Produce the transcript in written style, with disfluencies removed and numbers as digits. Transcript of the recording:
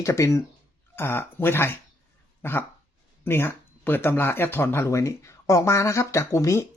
จะเป็น หวยไทย นะครับ นี่ฮะเปิดตำราแอดทอนพารวยนี้ออกมานะครับ จากกลุ่มนี้